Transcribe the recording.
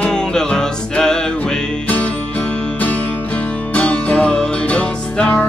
The lost away. Boy, don't start.